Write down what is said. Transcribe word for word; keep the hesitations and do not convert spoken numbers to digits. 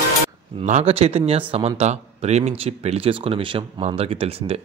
నాగ చైతన్య సమంత ప్రేమించి పెళ్లి చేసుకున్న విషయం మనందరికీ తెలిసిందే.